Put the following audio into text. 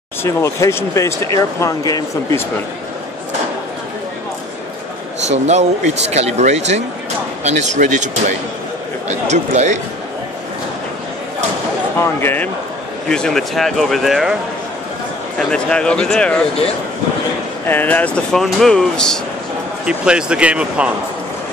Seeing a location-based AirPong game from BeSpoon. So now it's calibrating and it's ready to play. I do play. Pong game using the tag over there and the tag over there. And as the phone moves, he plays the game of Pong.